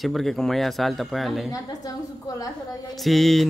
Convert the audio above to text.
Sí, porque como ella salta, pues, Ale. Imagínate, hasta un su colazo la dio ahí. Sí.